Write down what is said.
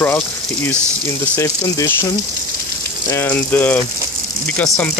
Truck is in the safe condition, and because sometimes.